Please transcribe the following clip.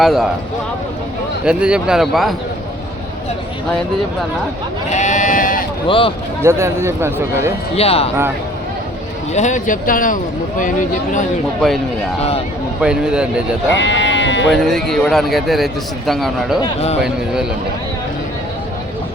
కాదా? ఎంత చెప్పినారబ్బా? ఎంత చెప్పినా? ఓ. జత ఎంత చెప్పినారు సోకరి? యా. ఏ చెప్తాను, 38 చెప్పినా చూడు. 38? 38 అండి జత. 38కి ఇవ్వడానికైతే రైతు సిద్ధంగా ఉన్నాడు. 38,000 అండి.